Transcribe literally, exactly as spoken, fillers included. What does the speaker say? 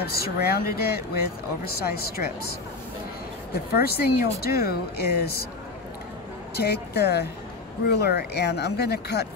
I've surrounded it with oversized strips. The first thing you'll do is take the ruler, and I'm gonna cut